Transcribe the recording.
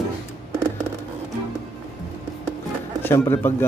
Siyempre pag